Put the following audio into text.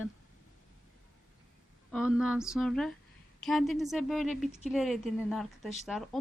Ondan sonra kendinize böyle bitkiler edinin arkadaşlar.